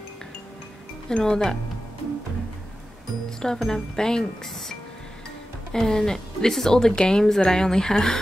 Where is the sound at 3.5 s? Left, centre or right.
Centre.